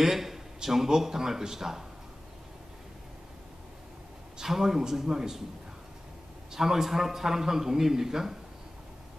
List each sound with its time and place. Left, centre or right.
0.0 s a man's voice: centre
4.4 s a man's voice: centre
6.5 s a man's voice: centre